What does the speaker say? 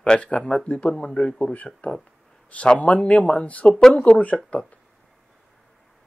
राजकारणातली पण मंडळी करू शकतात, सामान्य माणसं पण करू शकतात.